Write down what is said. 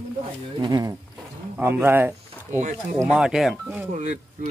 ओमफ्राय अमा आथिं।